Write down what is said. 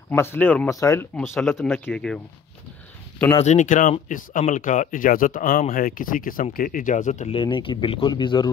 मसले और मसाइल मुसल्लत न किए गए हों। तो नाज़रीन किराम, इस अमल का इजाज़त आम है, किसी किस्म के इजाज़त लेने की बिल्कुल भी ज़रूरत।